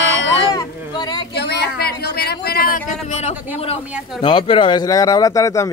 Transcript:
Yo hubiera esperado que estuviera oscuro. No, pero a ver si le agarraba la tarde también.